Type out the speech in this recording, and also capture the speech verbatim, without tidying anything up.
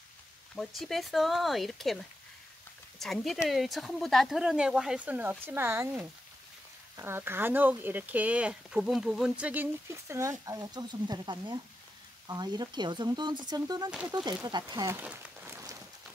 뭐 집에서 이렇게 잔디를 전부 다 덜어내고 할 수는 없지만 어, 간혹 이렇게 부분 부분적인 픽스는, 아, 이쪽 좀 들어갔네요. 어, 이렇게 요 정도 정도는 해도 될 것 같아요.